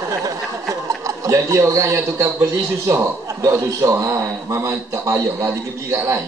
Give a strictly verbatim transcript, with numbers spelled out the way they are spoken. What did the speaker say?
Jadi orang yang tukar beli susah. Tak susah ha. Memang tak payah lah, dia beli kat lain.